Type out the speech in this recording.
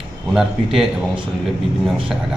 ওনার পিঠে এবং শরীরের বিভিন্ন অংশে আঘাত।